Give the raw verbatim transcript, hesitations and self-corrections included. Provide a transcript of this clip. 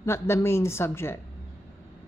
Not the main subject.